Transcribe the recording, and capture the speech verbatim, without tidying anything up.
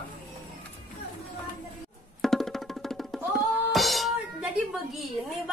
Oh, jadi begini.